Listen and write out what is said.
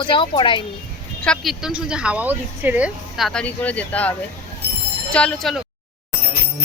মোজাও পড়ায়নি, সব কীর্তন শুনছে, হাওয়াও দিচ্ছে রে, তাড়াতাড়ি করে যেতে হবে। চলো চলো।